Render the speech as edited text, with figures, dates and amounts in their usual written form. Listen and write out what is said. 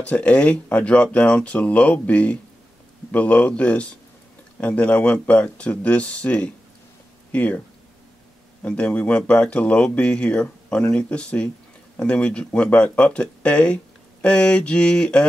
To A, I dropped down to low B below this, and then I went back to this C here. And then we went back to low B here underneath the C, and then we went back up to A, A, G,